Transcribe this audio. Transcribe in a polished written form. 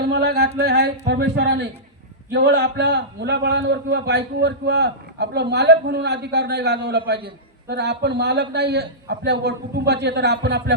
जन्माला घातलंय आहे परमेश्वराने. केवळ आपल्या मुलाबाळांवर किंवा बायकोवर किंवा आपला मालक म्हणून अधिकार नाही गाजवला पाहिजे. तर आपण मालक नाही आपल्या कुटुंबाचे, तर आपण आपल्या.